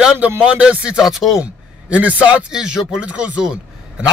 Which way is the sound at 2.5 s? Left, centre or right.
Centre.